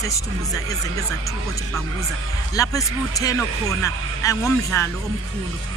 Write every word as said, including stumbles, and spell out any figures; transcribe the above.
EChitungwiza eZengeza two koChibhanguza, lapho esibuthene khona ngomdlalo omkhulu.